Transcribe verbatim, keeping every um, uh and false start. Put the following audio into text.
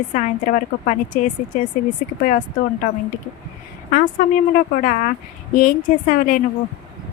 సాయంత్రం వరకు పని చేసి చేసి విసిగిపోయి వస్తూ ఉంటాం ఇంటికి. ఆ సమయంలో కూడా ఏం చేసావులే నువ్వు?